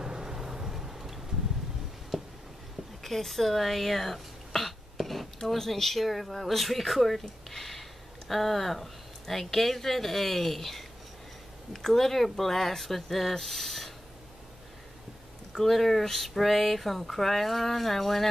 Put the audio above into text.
Okay, so I wasn't sure if I was recording. I gave it a glitter blast with this glitter spray from Kryolan. I went